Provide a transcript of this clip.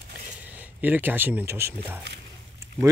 이렇게 하시면 좋습니다.